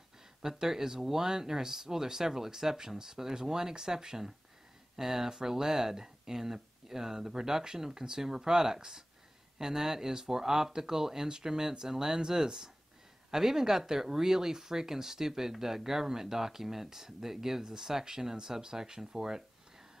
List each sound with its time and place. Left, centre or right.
0.4 s speech: centre